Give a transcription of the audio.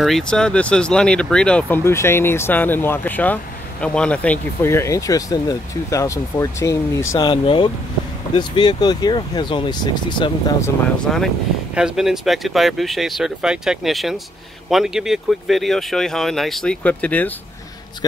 Maritza. This is Lenny DeBrito from Boucher Nissan in Waukesha. I want to thank you for your interest in the 2014 Nissan Rogue. This vehicle here has only 67,000 miles on it, has been inspected by our Boucher certified technicians. Want to give you a quick video, show you how nicely equipped it is. It's got